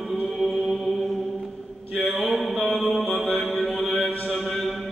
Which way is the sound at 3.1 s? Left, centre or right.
Left.